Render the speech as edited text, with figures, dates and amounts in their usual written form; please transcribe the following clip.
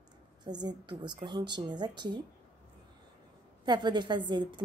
Fazer duas correntinhas aqui, pra poder fazer o